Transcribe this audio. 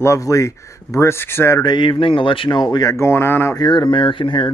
Lovely, brisk Saturday evening to let you know what we got going on out here at American Hair.